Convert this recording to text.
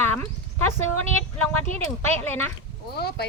3ถ้าซื้อนี่รางวัลที่1เป๊ะเลยนะ โอ้ไป